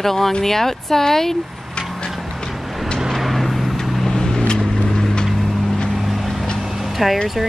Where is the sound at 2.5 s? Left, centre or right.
Centre.